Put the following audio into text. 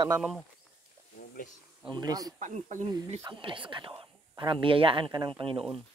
Mama mo. Bless. Ang bless. Ang bless ka doon. Para biyayaan ka ng Panginoon.